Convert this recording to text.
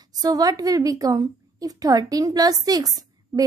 So what will become if 13 plus 6?